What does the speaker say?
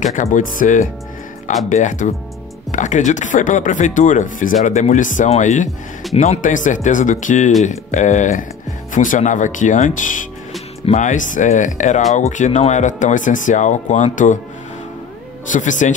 Que acabou de ser aberto. Acredito que foi pela prefeitura, fizeram a demolição aí. Não tenho certeza do que funcionava aqui antes, mas era algo que não era tão essencial quanto suficiente.